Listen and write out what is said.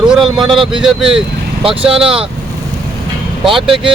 Rural మండల BJP పక్షాన పార్టీకి.